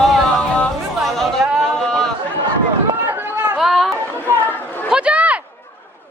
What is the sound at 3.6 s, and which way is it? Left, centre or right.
Chatter, centre.